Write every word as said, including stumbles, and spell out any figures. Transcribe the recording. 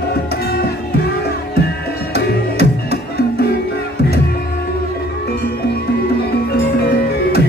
(no speech)